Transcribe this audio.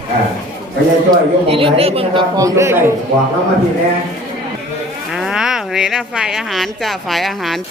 พ่อใหญ่จ้อยอยู่หม่องไหนนะครับ ผู้อยู่ใกล้บอกเรามาพี้แน่ อ้าว นี่นะ ฝ่ายอาหารจ้า ฝ่ายอาหาร